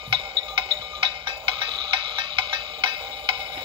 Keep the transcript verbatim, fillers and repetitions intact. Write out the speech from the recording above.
(no speech)